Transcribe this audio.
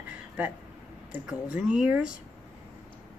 But the golden years?